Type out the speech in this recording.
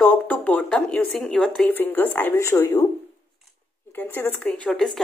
top to bottom using your three fingers. I will show you. You can see the screenshot is